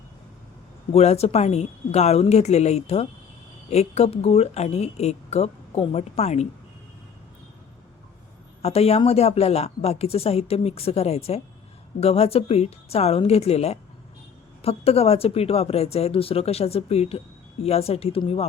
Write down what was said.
गुळाचं पाणी गाळून घेतलेलं आहे इथं. 1 कप गूळ आणि 1 कप कोमट पाणी. आता यामध्ये आपल्याला बाकीचं साहित्य मिक्स करायचं आहे. गव्हाचं पीठ चाळून घेतलेलं आहे. फक्त गव्हाचं पीठ वापरायचं आहे, दुसरं कशाचं पीठ यासाठी तुम्ही.